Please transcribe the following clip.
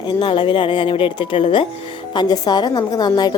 എന്ന അളവിലാണ് ഞാനിവിടെ എടുത്തിട്ടുള്ളത്. പഞ്ചസാര നമുക്ക് നന്നായിട്ട്.